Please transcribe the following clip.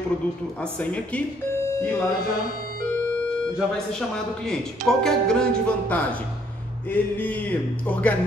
Produto, a senha aqui, e lá já vai ser chamado o cliente. Qual que é a grande vantagem? Ele organiza.